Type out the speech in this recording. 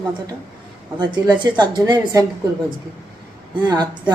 মাথায় তেল আছে, তার জন্যই আমি শ্যাম্পু করবো আজকে। হ্যাঁ, আর।